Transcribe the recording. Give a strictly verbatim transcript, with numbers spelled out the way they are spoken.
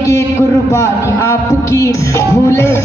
कुर्बानी आपकी भूले.